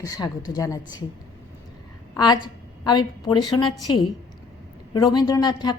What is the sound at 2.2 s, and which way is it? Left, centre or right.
A woman's voice, centre.